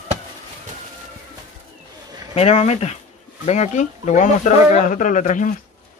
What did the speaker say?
Mira, mamita, ven aquí, le voy a mostrar lo que nosotros le trajimos.